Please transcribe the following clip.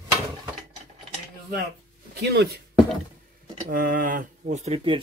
Я не знаю, кинуть острый перчик.